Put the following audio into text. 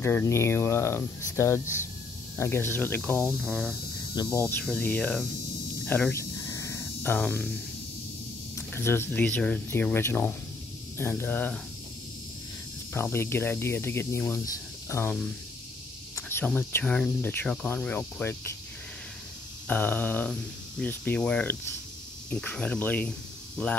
New studs, I guess is what they're called, or the bolts for the headers, because these are the original, and it's probably a good idea to get new ones. So I'm gonna turn the truck on real quick. Just be aware it's incredibly loud.